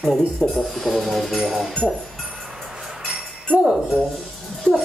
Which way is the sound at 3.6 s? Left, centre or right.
Centre.